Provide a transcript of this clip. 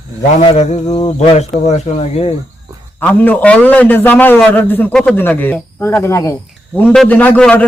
জামাইটা তো বয়স্ক বয়স্ক নাকি? আপনি অনলাইনে জামাই অর্ডার দিয়েছেন কতদিন আগে? 15 দিন আগে। 15 দিন আগে অর্ডার।